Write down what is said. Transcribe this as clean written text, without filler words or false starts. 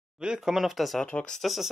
Willkommen auf der Satox. Das ist